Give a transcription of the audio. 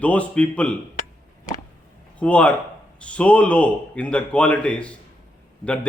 Those people who are so low in their qualities that